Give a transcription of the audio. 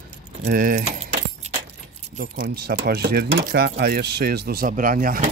Do końca października, a jeszcze jest do zabrania.